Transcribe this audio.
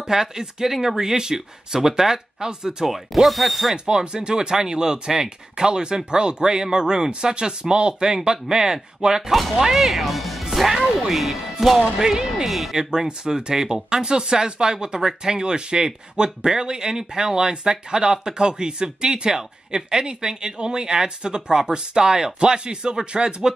Warpath is getting a reissue. So with that, how's the toy? Warpath transforms into a tiny little tank. Colors in pearl gray and maroon. Such a small thing, but man, what a kablam! Zowie! Florbini! It brings to the table. I'm so satisfied with the rectangular shape, with barely any panel lines that cut off the cohesive detail. If anything, it only adds to the proper style. Flashy silver treads with